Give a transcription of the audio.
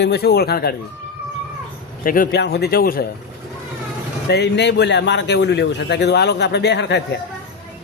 એમાં શું ઓળખાણ કાઢવી? તે કીધું ત્યાં સુધી જવું છે. તો એમ નહીં બોલ્યા, મારે કઈ ઓલું લેવું છે. તો કીધું આ લોકો આપણે બે સરખા થયા.